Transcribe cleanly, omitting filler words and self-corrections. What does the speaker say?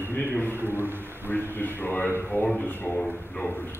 Medium school, which destroyed all the small local.